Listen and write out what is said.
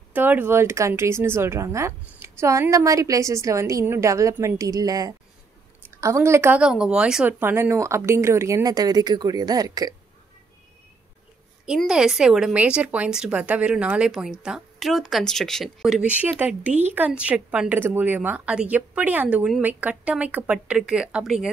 Third world கண்ட்ரீஸ்னு சொல்கிறாங்க. So அந்த மாதிரி பிளேசஸில் வந்து இன்னும் டெவலப்மெண்ட் இல்லை, அவங்களுக்காக அவங்க வாய்ஸ் அவுட் பண்ணணும் அப்படிங்கிற ஒரு எண்ணத்தை விதைக்கக்கூடியதாக இருக்குது. இந்த எஸ்ஸேவோட மேஜர் பாயிண்ட்ஸ்னு பார்த்தா வெறும் 4 பாயிண்ட் தான். ட்ரூத் கன்ஸ்ட்ரக்ஷன், ஒரு விஷயத்தை டீகன்ஸ்ட்ரக்ட் பண்ணுறது மூலியமாக அது எப்படி அந்த உண்மை கட்டமைக்கப்பட்டிருக்கு அப்படிங்கிறத.